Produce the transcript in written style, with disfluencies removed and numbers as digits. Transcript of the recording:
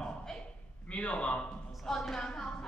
哎， Middle 吗？哦，你们俩是。